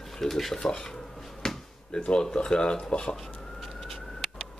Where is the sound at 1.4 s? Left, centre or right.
Centre.